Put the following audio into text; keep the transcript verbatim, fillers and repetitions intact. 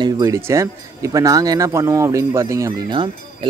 போயிடுச்சு. இப்போ நாங்கள் என்ன பண்ணுவோம் அப்படின்னு பார்த்தீங்க அப்படின்னா.